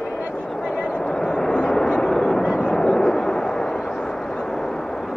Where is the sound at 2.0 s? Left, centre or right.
Centre.